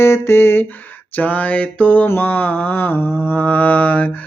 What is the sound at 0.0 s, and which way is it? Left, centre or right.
Music, left.